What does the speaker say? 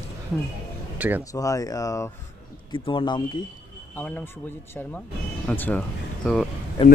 ঠিক আছে। So high, কি তোমার নাম কি? আমার নাম শুভজিৎ শর্মা। আচ্ছা, তো এমনি।